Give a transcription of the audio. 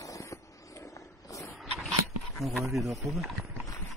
Nå går vi videre oppover.